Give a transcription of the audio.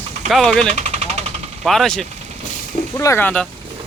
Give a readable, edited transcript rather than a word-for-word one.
का भाव गेले? 1200. कुठला कांदा?